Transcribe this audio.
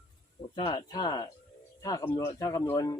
ถ้าคำนวณ